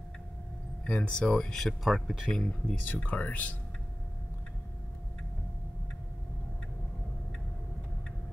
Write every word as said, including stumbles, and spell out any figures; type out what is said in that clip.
And so it should park between these two cars.